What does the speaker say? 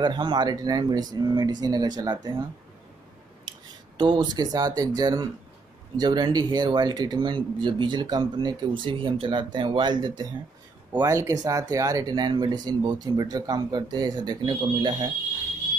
अगर हम R89 medicine अगर चलाते हैं तो उसके साथ एक जबरंडी hair oil treatment जो बीजल कंपनी के उसे भी हम चलाते हैं, ऑयल देते हैं। ऑयल के साथ R89 medicine बहुत ही बेटर काम करते हैं, ऐसा देखने को मिला है।